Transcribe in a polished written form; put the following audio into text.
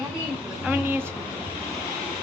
আমি নিয়েছি।